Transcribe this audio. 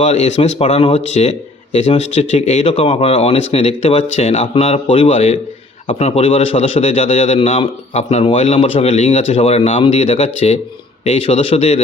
এবার SMS পাঠানো হচ্ছে। SMSটি ঠিক এইরকম আপনারা অন স্ক্রিনে দেখতে পাচ্ছেন। আপনার পরিবারের সদস্যদের যাদের যাদের নাম আপনার মোবাইল নম্বর সঙ্গে লিঙ্ক আছে, সবার নাম দিয়ে দেখাচ্ছে। এই সদস্যদের।